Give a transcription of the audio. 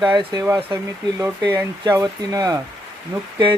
सेवा समिती लोटे यांच्या वतीनं नुकतेच.